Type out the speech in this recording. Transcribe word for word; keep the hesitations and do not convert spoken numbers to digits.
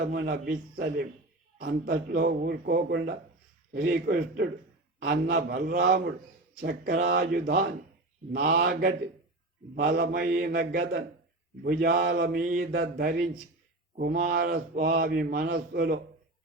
బిచ్చలేం. అంతట్లో ఊరుకోకుండా శ్రీకృష్ణుడు అన్న బలరాముడు చక్రాయుధాన్ని నాగటి బలమైన గదను భుజాల మీద ధరించి కుమారస్వామి మనస్సులో.